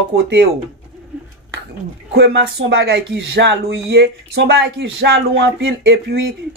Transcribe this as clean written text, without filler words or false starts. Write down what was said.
Kote w. Kremas son bagay ki jalou ye, son bagay ki jalou anpil epi.